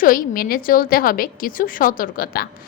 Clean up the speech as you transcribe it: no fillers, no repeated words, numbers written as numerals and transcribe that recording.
মেনে চলতে হবে কিছু সতর্কতা।